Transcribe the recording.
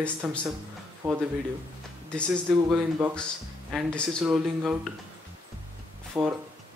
Thumbs up for the video. This is the Google Inbox and this is rolling out for